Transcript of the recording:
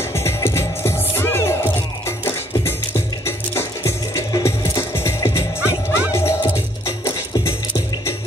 (no speech)